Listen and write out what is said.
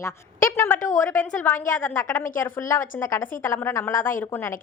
Tip number 2, ஒரு pencil வாங்கி அதை அந்த அகடமிக் இயர் ஃபுல்லாக வச்சிருந்த கடைசி தலைமுறை நம்மளாக தான் இருக்கும்னு நினைக்கிறேன்.